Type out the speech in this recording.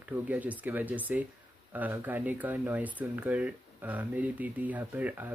हो गया, जिसकी वजह से गाने का नॉइज़ सुनकर मेरी दीदी यहाँ पर आ।